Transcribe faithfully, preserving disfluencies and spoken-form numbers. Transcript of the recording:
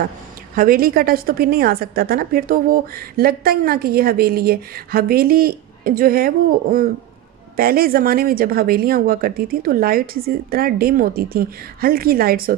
हवेली का टच तो फिर नहीं आ सकता था ना, फिर तो वो लगता ही ना कि ये हवेली है। हवेली जो है वो पहले ज़माने में जब हवेलियाँ हुआ करती थी तो लाइट्स इसी तरह डिम होती थी, हल्की लाइट्स।